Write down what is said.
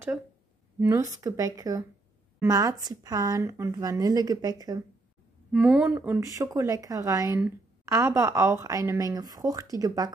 Nussgebäcke, Marzipan- und Vanillegebäcke, Mohn- und Schokoleckereien, aber auch eine Menge fruchtige Backwaren.